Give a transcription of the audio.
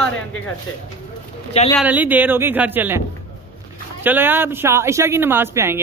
आ रहे हैं उनके घर से। चल यार अली, देर होगी, घर चलें। चलो यार, अब ईशा की नमाज पे आएंगे।